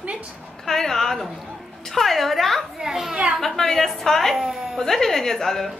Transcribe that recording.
Mit? Keine Ahnung. Toll, oder? Ja. Macht mal wieder das toll? Wo seid ihr denn jetzt alle?